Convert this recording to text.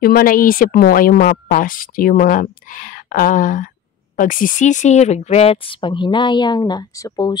Yung mga naisip mo ay yung mga past, yung mga pagsisisi, regrets, panghinayang na suppose.